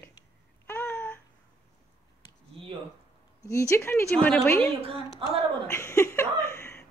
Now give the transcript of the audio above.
Aa. Yiyor. Yiyecek anneciğim Kaan, arabayı. Yiyor Kaan. Al arabanı.